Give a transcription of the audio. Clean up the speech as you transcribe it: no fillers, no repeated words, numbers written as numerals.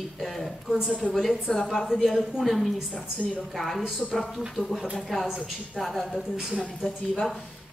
Consapevolezza da parte di alcune amministrazioni locali, soprattutto, guarda caso, città ad alta tensione abitativa.